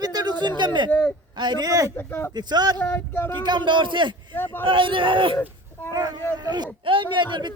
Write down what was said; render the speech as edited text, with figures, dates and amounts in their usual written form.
ভিতরে ঢুকছুন কেমনে? আরে দেখছ কি কামটা হচ্ছে? আরে এই মেয়েটার।